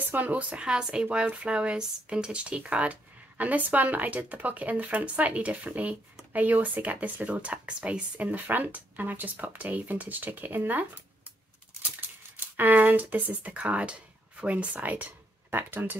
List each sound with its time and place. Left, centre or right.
0.1 s speech: right
12.5 s speech: right